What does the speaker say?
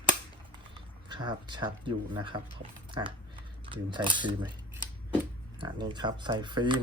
คราบชัดอยู่นะครับผมอ่ะ ลืมใส่ฟิล์มเลย อ่ะนี่ครับใส่ฟิล์ม